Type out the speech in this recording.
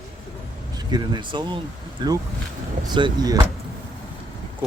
Шкіряний салон, люк, все є.